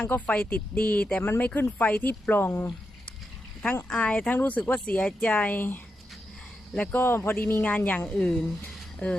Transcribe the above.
ก็ไฟติดดี แต่มันไม่ขึ้นไฟที่ปล่อง ทั้งอายทั้งรู้สึกว่าเสียใจ แล้วก็พอดีมีงานอย่างอื่น